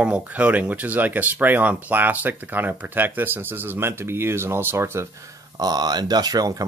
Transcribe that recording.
Coating, which is like a spray-on plastic to kind of protect this, since this is meant to be used in all sorts of industrial and